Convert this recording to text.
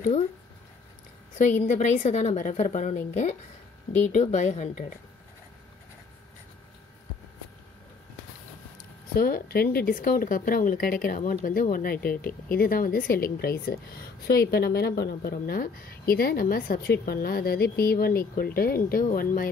Two. So இந்த ப்ரைஸை தான் நம்ம ரெஃபர் பண்ணணும் இங்கே, D2 by 100. So ரெண்டு டிஸ்கவுண்ட்டுக்கு அப்புறம் உங்களுக்கு கிடைக்கிற அமௌண்ட் வந்து 180. இதுதான் வந்து selling price. So இப்போ நம்ம என்ன பண்ண போகிறோம்னா, இதை நம்ம சப்ஸ்டியூட் பண்ணலாம். அதாவது P1 equal to into one.